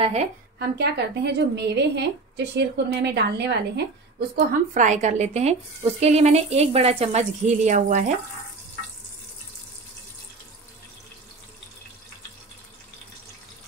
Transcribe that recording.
है। हम क्या करते हैं, जो मेवे हैं जो शीर खुरमे में डालने वाले हैं उसको हम फ्राई कर लेते हैं। उसके लिए मैंने एक बड़ा चम्मच घी लिया हुआ है।